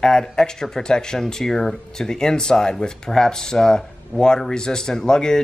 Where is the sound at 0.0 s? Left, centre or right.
Centre.